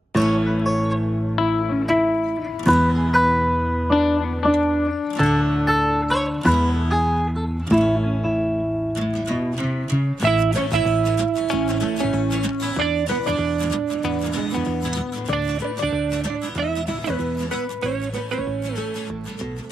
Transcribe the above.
(no speech)